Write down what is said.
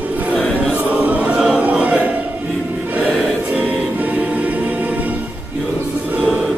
Tütene soracağım haber milletimin yıldızıdır.